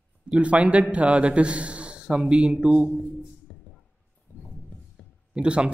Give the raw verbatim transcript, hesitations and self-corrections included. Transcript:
You will find that, uh, that is some b into, into something.